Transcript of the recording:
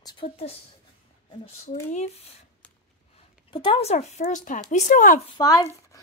Let's put this in a sleeve. But that was our first pack. We still have 5.